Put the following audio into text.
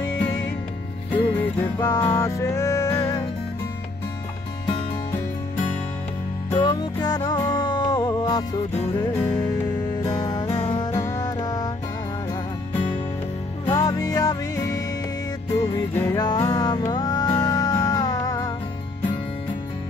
তুমি যে পাশে, তবু কেন আছো দূরে? ভাবি আমি তুমি যে আমার।